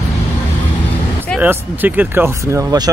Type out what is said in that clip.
Erst ein Ticket kaufen, ja, wahrscheinlich.